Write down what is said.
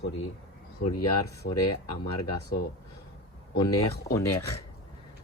করি। করিয়ার পরে আমার গাছও অনেক অনেক।